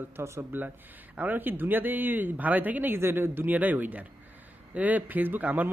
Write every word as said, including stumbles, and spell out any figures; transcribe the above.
Thoughts of black. আমরা কি দুনিয়াতেই ভাড়ায় থাকি নাকি যে দুনিয়াটাই ওইটার? এ ফেসবুক আমার।